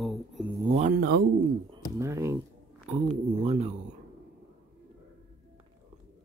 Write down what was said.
10 9010.